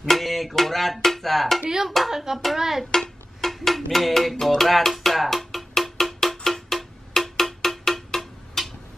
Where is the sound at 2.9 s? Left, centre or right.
Centre.